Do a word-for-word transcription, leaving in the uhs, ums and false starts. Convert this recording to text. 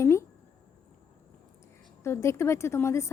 আমি। তো দেখতে পাচ্ছ তোমাদের।